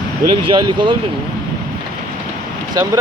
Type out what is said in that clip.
Böyle bir cahillik olabilir mi? Sen bırak.